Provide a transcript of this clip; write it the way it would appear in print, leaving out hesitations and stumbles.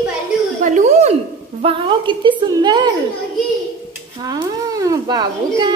Balloon, वाह कितनी सुंदर। हाँ बाबू का।